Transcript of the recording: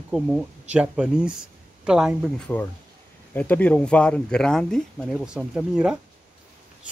Komo Japanese climbing fern. E ta bira un varen grandi, manera boso ta mira.